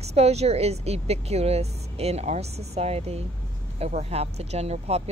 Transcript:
Exposure is ubiquitous in our society. Over half the general population.